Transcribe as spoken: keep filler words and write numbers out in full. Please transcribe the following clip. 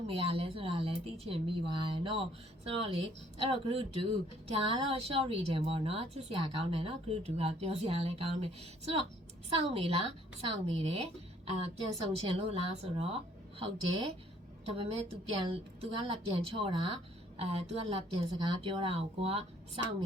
နေရလဲဆိုတာလည်းသိချင်မိသွားတယ်နော်ဆိုတော့လေအဲ့တော့ group twoဒါကတော့ short reading ပေါ့နော်ချစ်စရာကောင်းတယ်နော် group twoကပြောစရာလည်းကောင်းတယ်ဆိုတော့စောင့်နေလားစောင့်နေတယ်အာပြန်ဆုံချင်လို့လားဆိုတော့ဟုတ်တယ်ဒါပေမဲ့ သူပြန် သူကလာပြန်ချော့တာအဲ သူကလာပြန်စကားပြောတာကိုကိုကစောင့်နေ။